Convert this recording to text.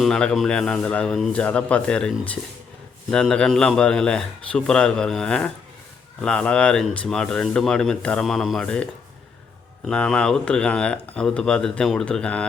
நடக்க முடியல என்னன்னு தெரியல, அது கொஞ்சம் அதப்பாத்தே இருந்துச்சு. இந்த கன்றுலாம் பாருங்களேன், சூப்பராக இருக்கு பாருங்க, நல்லா அழகாக இருந்துச்சு மாடு. ரெண்டு மாடுமே தரமான மாடு. ஆனால் அவுத்துருக்காங்க, அவுத்து பார்த்துட்டு தான் கொடுத்துருக்காங்க.